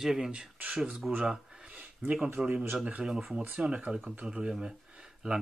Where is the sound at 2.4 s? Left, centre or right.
Centre.